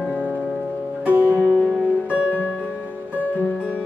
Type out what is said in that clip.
(no speech)